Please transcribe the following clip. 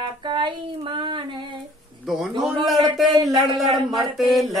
का ईमान है। दोनों लड़ते लड़ लड़ मरते।